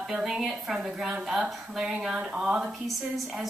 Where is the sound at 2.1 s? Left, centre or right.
Centre.